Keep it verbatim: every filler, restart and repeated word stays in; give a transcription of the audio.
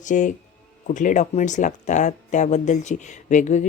कुठले डॉक्युमेंट्स लागतात, त्याबद्दलची वेगवेगळी.